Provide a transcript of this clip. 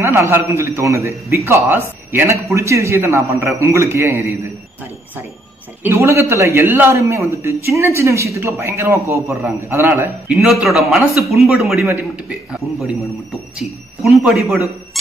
நல்லா இருக்கும்னு சொல்லி தோணுது. Because எனக்கு பிடிச்ச விஷயத்த நான் பண்றேன், உங்களுக்கு ஏன் எரியுது? Sorry sorry sorry. இந்த உலகத்துல எல்லாருமே வந்துட்டு சின்ன சின்ன விஷயத்துக்குள்ள பயங்கரமா கோவப்படுறாங்க. அதனால இன்னொருத்தரோட மனசு புண்படும்படி மட்டும் புண்படி மட்டும் புண்படிபடும்.